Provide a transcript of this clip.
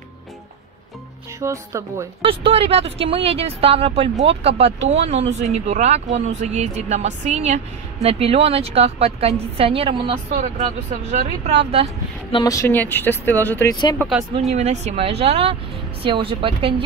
Что с тобой? Ну что, ребятушки, мы едем в Ставрополь. Бобка, батон, он уже не дурак, он уже ездит на машине, на пеленочках, под кондиционером. У нас 40 градусов жары, правда. На машине чуть остыло, уже 37 показывает, ну невыносимая жара. Все уже под кондиционером.